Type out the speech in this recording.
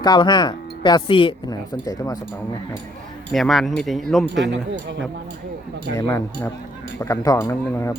9584เป็นไหนสนใจเข้ามาสอบถามนะครับแม่มันมีแต่นมตึงนะครับ แม่มันนะครับ ประกันทองนั่นนะครับ